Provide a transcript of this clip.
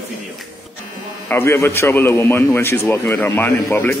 Have you ever troubled a woman when she's walking with her man in public?